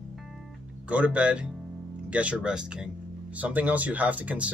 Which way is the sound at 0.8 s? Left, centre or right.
Right.